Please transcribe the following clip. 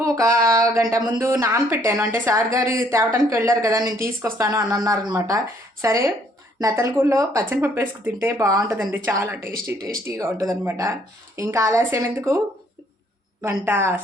ఒక గంట ముందు నానపెట్టాను. అంటే సార్ గారు తేవటానికి వెళ్ళారు కదా, నేను తీసుకొస్తాను అని అన్నారనమాట. సరే, నత్తల కూరలో పచ్చని పప్పు వేసుకు తింటే బాగుంటుందండి, చాలా టేస్టీగా ఉంటుంది అనమాట. ఇంకా ఆలస్యం ఎందుకు, వంట.